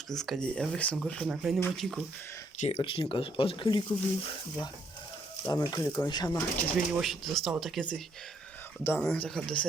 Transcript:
Zyskali Ewy są gorsze na kolejnym odcinku, gdzie odcinek od królików już chyba damy królikom siana, gdzie zmieniło się, to zostało takie coś oddane, taka deseczka.